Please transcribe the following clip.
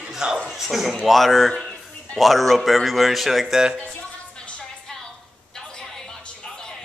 Fucking water up everywhere and shit like that.